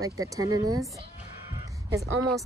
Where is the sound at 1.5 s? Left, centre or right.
Centre.